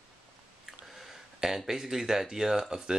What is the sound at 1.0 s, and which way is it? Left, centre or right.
Speech, centre.